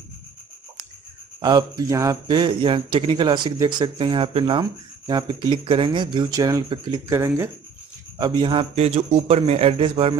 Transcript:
आप यहाँ पे यहाँ टेक्निकल आशिक देख सकते हैं, यहाँ पे नाम, यहाँ पे क्लिक करेंगे, व्यू चैनल पे क्लिक करेंगे। अब यहाँ पे जो ऊपर में एड्रेस बार में।